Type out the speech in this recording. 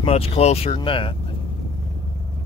Much closer than that.